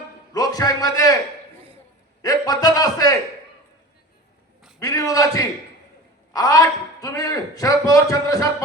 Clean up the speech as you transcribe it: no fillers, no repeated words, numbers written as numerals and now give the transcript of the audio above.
लोकशाहीमध्ये एक पद्धत असते बिनविरोधाची. 8 तुम्ही शरद पवार, चंद्रशेखर.